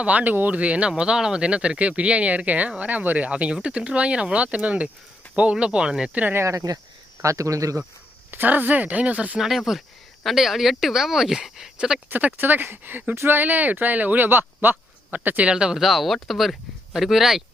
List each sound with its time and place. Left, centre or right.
0.0 s speech: right
6.5 s speech: right
7.2 s speech: right
8.3 s speech: right
9.4 s speech: centre
12.0 s speech: right
15.4 s speech: centre